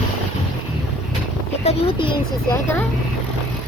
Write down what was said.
इथं बी होती NCC आहे का नाही?